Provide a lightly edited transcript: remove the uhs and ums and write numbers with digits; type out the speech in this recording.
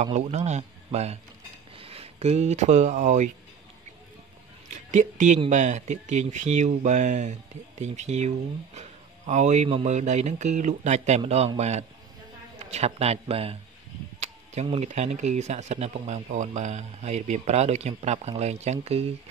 ង់លក់ហ្នឹងណាបាទគឺធ្វើឲ្យទាក់ទាញបាទទាក់ទាញភ្ញៀវបាទទាក់ទាញភ្ញៀវឲ្យមកមើលដីហ្នឹងគឺលក់ដាច់តែម្ដងបាទឆាប់ដាច់បាទអញ្ចឹងមន្តគាថានេះគឺស័ក្តិសិទ្ធិណាស់ពុកម៉ែបងប្អូនបាទហើយរបៀបប្រើដូចខ្ញុំប្រាប់ខាងលើអញ្ចឹងគឺ។